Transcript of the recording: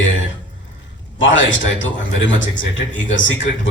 ಬಹಳ ಇಷ್ಟ ಆಯ್ತು. I am very much excited. ಈಗ ಸೀಕ್ರೆಟ್.